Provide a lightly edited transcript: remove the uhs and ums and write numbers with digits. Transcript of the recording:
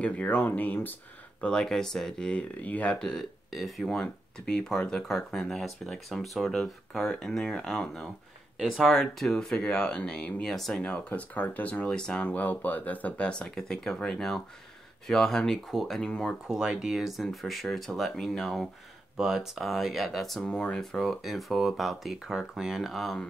Of your own names, but like I said, you have to, if you want to be part of the Cartclan, there has to be like some sort of cart in there. I don't know. It's hard to figure out a name. Yes, I know, because cart doesn't really sound well, but that's the best I could think of right now. If y'all have any more cool ideas, then for sure to let me know. But yeah, that's some more info about the Cartclan.